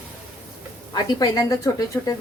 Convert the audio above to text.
आधी पहिल्यांदा छोटे छोटे.